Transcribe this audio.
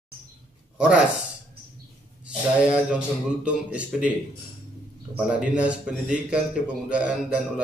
Horas, saya Johnson Gultom, SPD, Kepala Dinas Pendidikan, Kepemudaan dan